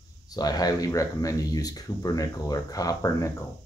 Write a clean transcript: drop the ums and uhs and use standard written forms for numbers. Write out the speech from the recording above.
So I highly recommend you use cupronickel or copper nickel.